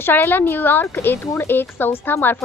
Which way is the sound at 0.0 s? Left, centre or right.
Left.